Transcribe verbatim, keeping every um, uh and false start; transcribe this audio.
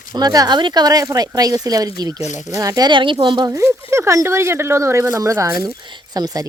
നമ്മളൊക്കെ അവരൊക്കെ അവരെ പ്രൈവസിയിൽ അവർ ജീവിക്കുമല്ലേ. പിന്നെ നാട്ടുകാർ ഇറങ്ങി പോകുമ്പോൾ കണ്ടുപരിചയമുണ്ടല്ലോ എന്ന് പറയുമ്പോൾ നമ്മൾ കാണുന്നു, സംസാരിക്കുന്നു.